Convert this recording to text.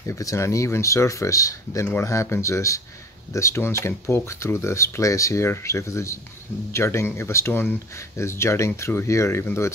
If it's an uneven surface, then what happens is the stones can poke through this place here. So if it's jutting, if a stone is jutting through here, even though